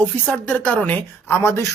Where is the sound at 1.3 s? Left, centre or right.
Left.